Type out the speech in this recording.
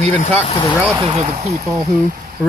Even talk to the relatives of the people who